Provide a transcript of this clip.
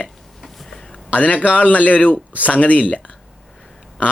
അതിനേക്കാൾ നല്ലൊരു സംഗതിയില്ല.